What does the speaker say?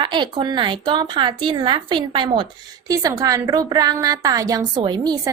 ระเอกคนไหนก็พาจิ้นและฟินไปหมด ที่สำคัญรูปร่างหน้าตายังสวยมีเส